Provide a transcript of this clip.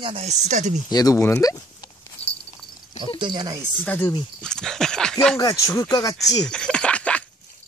나의 쓰다듬이. 얘도 무는데? 어떠냐 나의 쓰다듬이. 뿅가 죽을 것 같지?